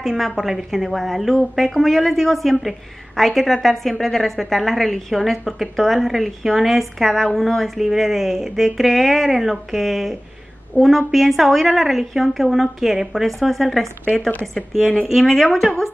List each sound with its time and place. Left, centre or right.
0.0 s a woman's voice: centre